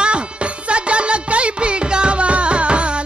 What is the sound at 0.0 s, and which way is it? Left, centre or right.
Music, right.